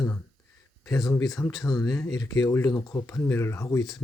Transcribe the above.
배송비 3,000원에 이렇게 올려놓고 판매를 하고 있습니다.